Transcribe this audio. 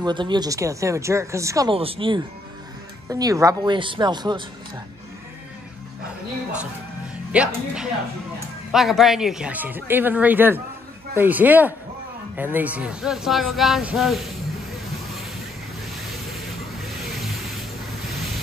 With them, you'll just get a thermoduric because it's got all this new rubberware smell to it. So. Awesome. Yep. Like a brand new cowshed. Even redid these here and these here. Good cycle going through.